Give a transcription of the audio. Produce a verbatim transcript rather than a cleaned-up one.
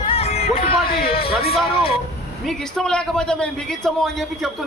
గొట్టిపాటి రవి గారు మీకు ఇష్టం లేకపోతే మేము బిగించము అని చెప్పి చెప్తున్నారు.